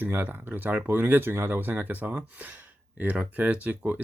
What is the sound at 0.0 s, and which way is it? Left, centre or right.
Speech, right.